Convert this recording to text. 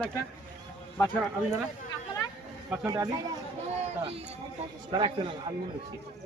একটা মাঝখানে আমি দাঁড়া, মাঝখানটা আমি দাঁড়া, দাঁড়া, একটা না, আমি মনে করছি।